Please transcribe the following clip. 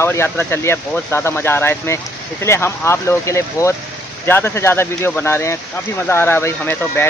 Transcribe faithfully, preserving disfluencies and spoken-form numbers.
कांवड़ यात्रा चल रही है, बहुत ज़्यादा मज़ा आ रहा है इसमें, इसलिए हम आप लोगों के लिए बहुत ज़्यादा से ज़्यादा वीडियो बना रहे हैं। काफ़ी मज़ा आ रहा है भाई हमें तो। बैठ।